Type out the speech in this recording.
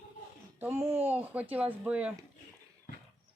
Тому хотілося б.